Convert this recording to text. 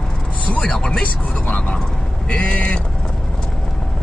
すごいな、これ飯食うとこなんかな。